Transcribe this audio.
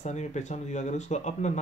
आसानी में पहचान हो जाएगा। अगर उसका अपना।